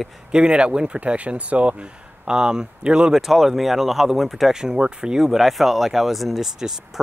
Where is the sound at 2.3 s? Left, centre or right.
Centre.